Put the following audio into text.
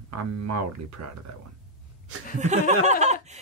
I'm mildly proud of that one.